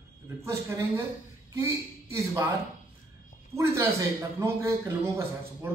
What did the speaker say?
Request करेंगे कि इस बार पूरी तरह से लखनऊ के क्लबों का सपोर्ट।